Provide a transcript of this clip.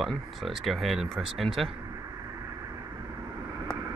Button. So let's go ahead and press enter.